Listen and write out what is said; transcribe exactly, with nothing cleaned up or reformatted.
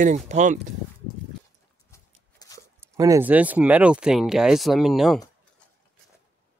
Getting pumped. What is this metal thing, guys? Let me know.